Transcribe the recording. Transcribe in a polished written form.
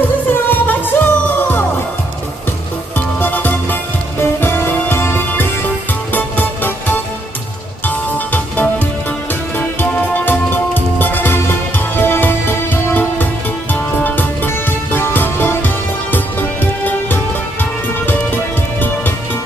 주세요. 박수!